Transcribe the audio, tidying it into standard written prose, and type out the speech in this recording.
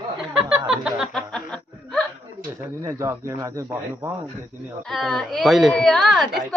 त्यसरी नै यज्ञमा चाहिँ बस्नु पाऊँ, त्यति नै हो। कहिले? त्यस्तो।